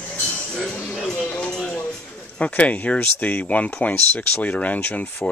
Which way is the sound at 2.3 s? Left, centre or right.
Left.